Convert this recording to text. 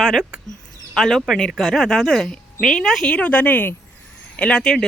Shahrukh allow பண்ணியிருக்காரு. அதாவது மெயினாக ஹீரோ தானே எல்லாத்தையும்.